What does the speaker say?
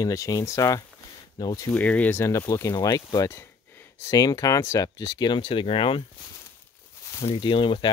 The chainsaw, no two areas end up looking alike, but same concept. Just get them to the ground. When you're dealing with